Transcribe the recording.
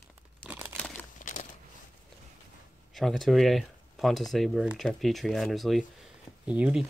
Sean Couturier, Pontus Aberg, Jeff Petry, Anders Lee, Yudi.